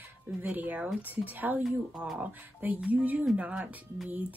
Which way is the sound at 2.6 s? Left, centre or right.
Right.